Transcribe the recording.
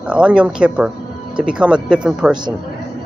On Yom Kippur to become a different person.